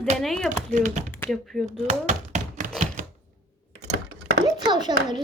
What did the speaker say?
Deney yapıyordu. Niye tavşanları?